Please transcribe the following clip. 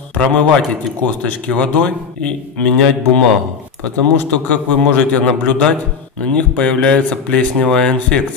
Промывать эти косточки водой и менять бумагу. Потому что, как вы можете наблюдать, на них появляется плесневая инфекция.